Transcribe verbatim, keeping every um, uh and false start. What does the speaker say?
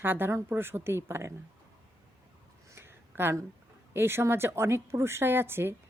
সাধারণ পুরুষ হতেই পারে না। কারণ এই সমাজে অনেক পুরুষরাই আছে।